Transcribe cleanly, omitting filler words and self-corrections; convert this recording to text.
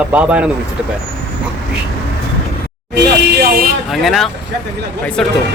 ബാബാനൊന്ന് വിളിച്ചിട്ട് പോയാ. അങ്ങനെ പൈസ എടുത്തു.